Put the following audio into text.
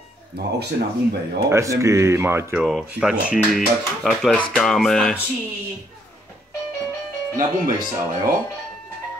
No a už se nabumbej, jo? Hezky, Máťo, stačí, zatleskáme. Stačí. Nabumbej se ale, jo?